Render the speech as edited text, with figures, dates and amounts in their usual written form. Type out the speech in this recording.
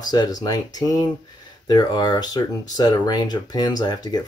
Offset is 19. There are a certain set of range of pins I have to get.